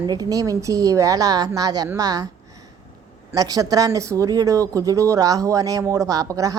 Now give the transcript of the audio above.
అన్నిటినీ మించి ఈవేళ నా జన్మ నక్షత్రాన్ని సూర్యుడు, కుజుడు, రాహు అనే మూడు పాపగ్రహాలు.